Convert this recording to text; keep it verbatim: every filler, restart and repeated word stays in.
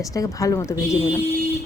পেঁয়াজটাকে ভালো মতো ভেজে নিলাম।